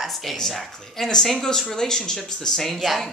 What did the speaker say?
Exactly. And the same goes for relationships, the same thing.